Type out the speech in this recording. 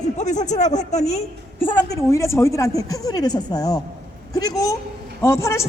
불법이 설치라고 했더니 그 사람들이 오히려 저희들한테 큰 소리를 쳤어요. 그리고 8월